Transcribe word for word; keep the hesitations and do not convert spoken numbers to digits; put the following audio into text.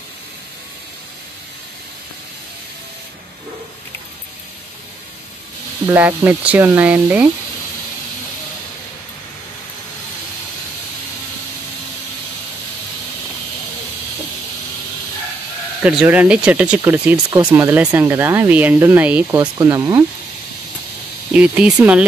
Black మిర్చి ఉన్నాయండి. ఇక్కడ చూడండి, చెట్టు చిక్కుడు సీడ్స్ కోసం వదిలేసాం కదా, ఇవి ఎండున్నాయి, కోసుకుందాము. ఇవి తీసి మళ్ళీ.